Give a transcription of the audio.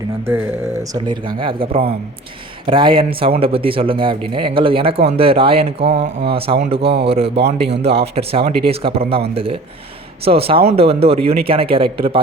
வந்து சொல்லியிருக்காங்க. அதுக்கப்புறம் ராயன் சவுண்டை பற்றி சொல்லுங்கள் அப்படின்னு. எனக்கும் வந்து ராயனுக்கும் சவுண்டுக்கும் ஒரு பாண்டிங் வந்து ஆஃப்டர் 70 டேஸ்க்கு அப்புறம் தான் வந்தது. ஸோ சவுண்டு வந்து ஒரு யூனிக்கான கேரக்டர்.